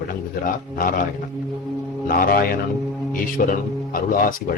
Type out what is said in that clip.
வழங்குகிறார் நாராயணன். நாராயணனும் ஈஸ்வரனும் அருளாசி.